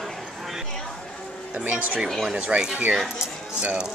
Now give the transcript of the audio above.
The Main Street one is right here, so.